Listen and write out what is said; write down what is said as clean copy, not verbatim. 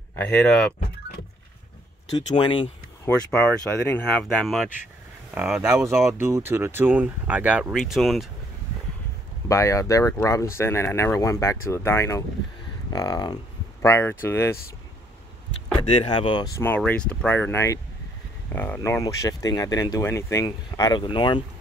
I hit up 220 horsepower, so I didn't have that much. That was all due to the tune. I got retuned by Derek Robinson, and I never went back to the dyno. Prior to this, I did have a small race the prior night. Normal shifting, I didn't do anything out of the norm.